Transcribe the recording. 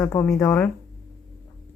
Pomidory.